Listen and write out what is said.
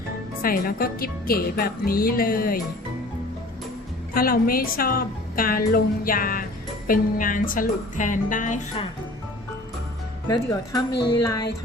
ใส่แล้วก็กิ๊บเก๋แบบนี้เลย ถ้าเราไม่ชอบการลงยาเป็นงานฉลุแทนได้ค่ะ แล้วเดี๋ยวถ้ามีลาย